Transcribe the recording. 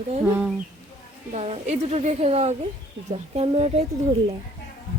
তাই না? দাঁড়াও, এই দুটো রেখে দাও আগে। যা, ক্যামেরাটাই তো ধরলাম।